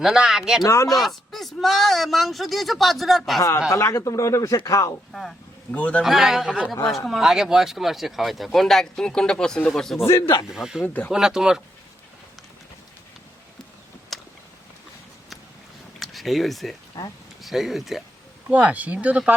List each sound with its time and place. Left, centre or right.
0.0 s speech: centre
0.6 s speech: left
0.9 s speech: centre
3.7 s speech: left
5.7 s speech: left
6.0 s speech: centre
10.5 s speech: centre
10.8 s speech: left
11.1 s speech: centre
14.1 s a sound: centre
16.0 s a sound: centre
17.0 s speech: left
17.4 s speech: centre
18.4 s speech: right